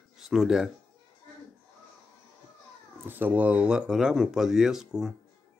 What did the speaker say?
С нуля. Собрал раму, подвеску.